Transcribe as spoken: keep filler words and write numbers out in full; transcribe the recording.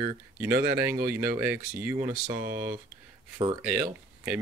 You know that angle, you know x, you want to solve for L. Okay,